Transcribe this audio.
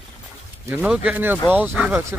You're not getting your balls, Eva.